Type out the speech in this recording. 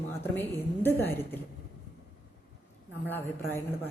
മാത്രമേ എന്ത് കാര്യത്തിലും നമ്മൾ അഭിപ്രായങ്ങൾ.